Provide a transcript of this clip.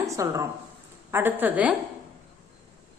சொல்கிறோம். அடுத்தது.